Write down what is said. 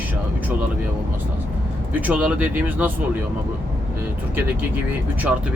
Aşağı 3 odalı bir ev olması lazım. 3 odalı dediğimiz nasıl oluyor ama bu? Türkiye'deki gibi 3 artı